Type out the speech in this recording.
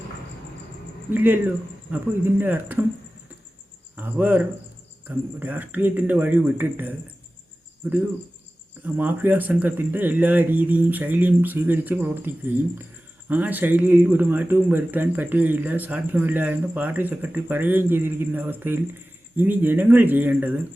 ഇല്ലല്ലോ. അപ്പോൾ ഇതിന്റെ അർത്ഥം അവർ രാഷ്ട്രീയത്തിന്റെ വഴി വിട്ടിട്ട് ഒരു മാഫിയ സംഘത്തിന്റെ എല്ലാ രീതിയും ശൈലിയും സ്വീകരിച്ച് പ്രവർത്തിക്കുകയും ആ ശൈലിയിൽ ഒരു മാറ്റവും വരുത്താൻ പറ്റുകയില്ല, സാധ്യമല്ല എന്ന് പാർട്ടി സെക്രട്ടറി പറയുകയും ചെയ്തിരിക്കുന്ന അവസ്ഥയിൽ ഇനി ജനങ്ങൾ ചെയ്യേണ്ടത്.